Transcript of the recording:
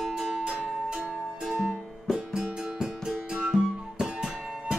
(no speech)